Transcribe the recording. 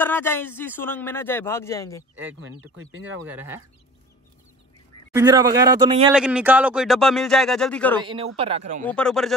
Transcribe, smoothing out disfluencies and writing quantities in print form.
ना जाए, इसी सुरंग में ना जाए, भाग जाएंगे। एक मिनट, कोई पिंजरा वगैरह है? पिंजरा वगैरह तो नहीं है, लेकिन निकालो, कोई डब्बा मिल जाएगा, जल्दी करो। इन्हें ऊपर रख रहा हूँ। ऊपर ऊपर।